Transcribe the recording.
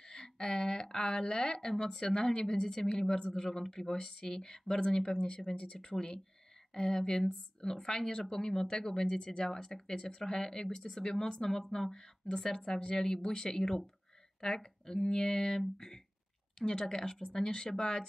Ale emocjonalnie będziecie mieli bardzo dużo wątpliwości, bardzo niepewnie się będziecie czuli. Więc no, fajnie, że pomimo tego będziecie działać, tak wiecie, trochę jakbyście sobie mocno, mocno do serca wzięli bój się i rób, tak? Nie czekaj, aż przestaniesz się bać.